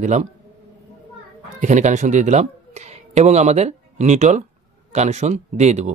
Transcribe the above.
দিলাম, এখানে কানেকশন দিয়ে দিলাম এবং আমাদের নিউট্রাল কানেকশন দিয়ে দেব।